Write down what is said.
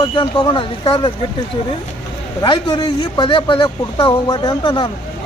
ತೊಗೊಂಡು ಅಧಿಕಾರದ ಗಿಟ್ಟಿಸಿರಿ. ರೈತರಿಗೆ ಪದೇ ಪದೇ ಕೊಡ್ತಾ ಹೋಗ್ಬೇಡಿ ಅಂತ ನಾನು.